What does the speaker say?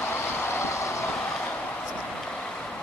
(no speech)